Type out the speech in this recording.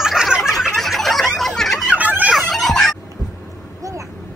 Yun lang.